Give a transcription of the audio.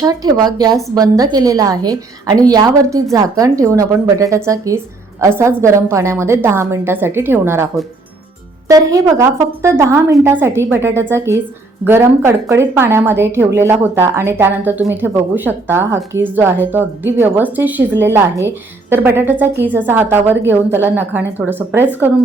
लक्षात ठेवा, गॅस बंद केलेला आहे आणि यावरती झाकण ठेवून आपण बटाट्याचा किस असाच गरम पाण्यामध्ये 10 मिनिटासाठी ठेवणार आहोत. तर हे बघा, फक्त 10 मिनिटासाठी बटाट्याचा किस गरम कडकडीत पाण्यामध्ये ठेवलेला होता आणि त्यानंतर तुम्ही इथे बघू शकता, हा किस जो आहे तो अगदी व्यवस्थित शिजलेला आहे. तर बटाट्याचा किस असा हातावर घेऊन त्याला नखाने थोडंसं प्रेस करून.